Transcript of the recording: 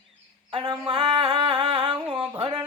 અને માં ભર.